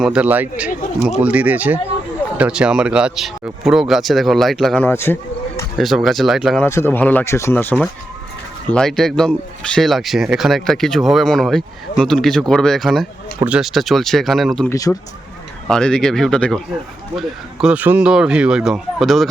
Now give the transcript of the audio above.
মধ্যে লাইট মুকুল দিয়ে দিয়েছে। এটা হচ্ছে আমার গাছ, পুরো গাছে দেখো লাইট লাগানো আছে, এসব গাছে লাইট লাগানো আছে, তো ভালো লাগছে সন্ধ্যার সময় লাইট একদম সেই লাগছে। এখানে একটা কিছু হবে মনে হয়, নতুন কিছু করবে এখানে, প্রচেষ্টা চলছে এখানে নতুন কিছুর। আর এদিকে ভিউটা দেখো, কত সুন্দর ভিউ একদম। ওদের।